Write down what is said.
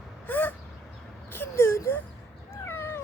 Ha? Kim dövdü?